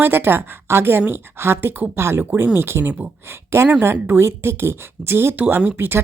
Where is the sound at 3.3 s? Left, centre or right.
Right.